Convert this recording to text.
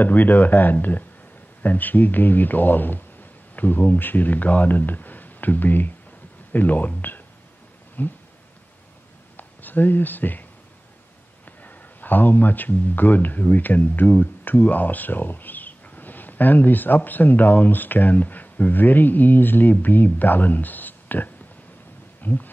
That widow had, and she gave it all to whom she regarded to be a lord. So you see how much good we can do to ourselves. And these ups and downs can very easily be balanced.